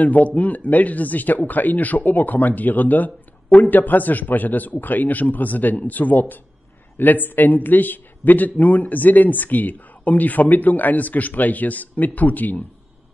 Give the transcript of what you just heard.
Worten meldete sich der ukrainische Oberkommandierende und der Pressesprecher des ukrainischen Präsidenten zu Wort. Letztendlich bittet nun Selenskyj um die Vermittlung eines Gespräches mit Putin.